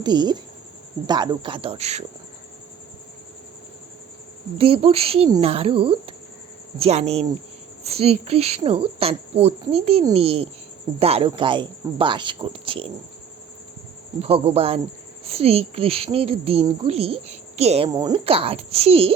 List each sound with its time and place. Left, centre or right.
0.0 s speech: centre
4.5 s speech: centre
14.2 s speech: right